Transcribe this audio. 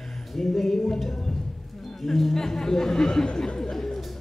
Anything you want to tell us? Yeah.